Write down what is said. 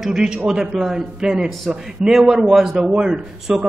To reach other planets. Never was the world so.